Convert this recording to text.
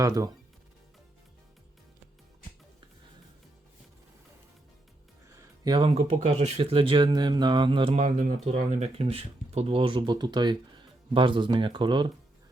Ja Wam go pokażę w świetle dziennym, na normalnym, naturalnym jakimś podłożu, bo tutaj bardzo zmienia kolor.